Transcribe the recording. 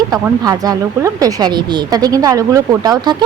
তখন ভাজা আলুগুলো প্রেশারে দিয়ে, তাতে কিন্তু আলুগুলো কোটাও থাকে।